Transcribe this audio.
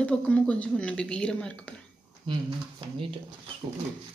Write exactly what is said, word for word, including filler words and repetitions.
இந்த பக்கமும் கொஞ்சம் ஒன்று ஈரமாக இருக்கு பாரு. ம் ம் பண்ணிட்டேன். சூப்பர்.